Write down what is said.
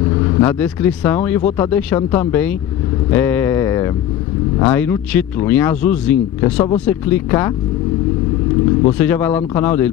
Na descrição e vou estar deixando também aí no título, em azulzinho, que é só você clicar, você já vai lá no canal dele.